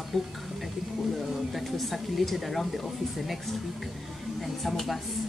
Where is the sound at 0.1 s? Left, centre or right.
Centre.